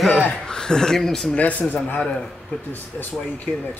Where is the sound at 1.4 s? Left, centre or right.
Left.